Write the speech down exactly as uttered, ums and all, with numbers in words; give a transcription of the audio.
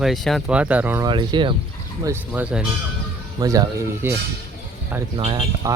ભાઈ શાંત વાતાવરણવાળી છે એમ, બસ મજાની મજા આવે એવી છે. આ રીતના.